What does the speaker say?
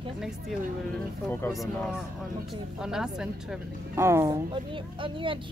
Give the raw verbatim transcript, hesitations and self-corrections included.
Next year we will focus, Focus on more on, on us and traveling. Oh. On you, on you and.